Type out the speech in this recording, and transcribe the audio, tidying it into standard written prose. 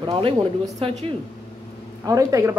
But all they want to do is touch you. All they thinking about.